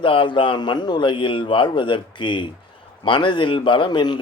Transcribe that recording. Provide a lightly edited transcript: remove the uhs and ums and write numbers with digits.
இருந்தால்தான் மண்ணுலகில் வாழ்வதற்கு. மனதில் பலமின்றி.